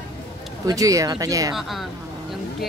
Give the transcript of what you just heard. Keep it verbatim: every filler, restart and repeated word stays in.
Tujuh ya katanya ya. Uh-uh. Yang gede.